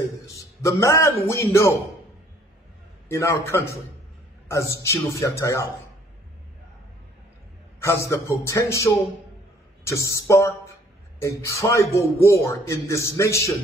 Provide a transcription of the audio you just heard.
This. The man we know in our country as Chilufya Tayali has the potential to spark a tribal war in this nation.